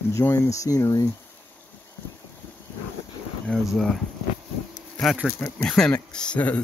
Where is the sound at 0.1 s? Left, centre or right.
Left.